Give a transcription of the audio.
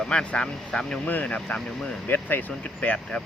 ประมาณ3นิ้วมือนะครับ3นิ้วมือเบ็ดใส่0.8ครับ